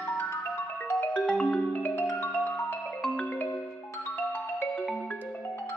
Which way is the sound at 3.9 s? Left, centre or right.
Left.